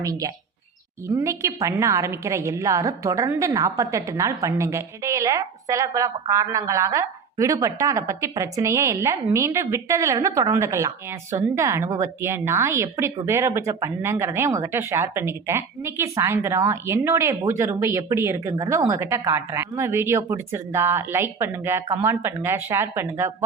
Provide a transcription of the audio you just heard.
நீங்க இன்னைக்கு பண்ண ஆரம்பிக்கிற எல்லாரும் தொடர்ந்து 48 நாள் பண்ணுங்க. இடையில சில பல காரணங்களாக விடுபட்டு அதை பற்றி பிரச்சனையே இல்லை, மீண்டும் விட்டதுலேருந்து தொடர்ந்துக்கலாம். என் சொந்த அனுபவத்தையும் நான் எப்படி குபேர பூஜை பண்ணங்கிறதையும் உங்ககிட்ட ஷேர் பண்ணிக்கிட்டேன். இன்னைக்கு சாயந்தரம் என்னுடைய பூஜை ரொம்ப எப்படி இருக்குங்கிறத உங்ககிட்ட காட்டுறேன். நம்ம வீடியோ பிடிச்சிருந்தா லைக் பண்ணுங்க, கமெண்ட் பண்ணுங்க, ஷேர் பண்ணுங்க.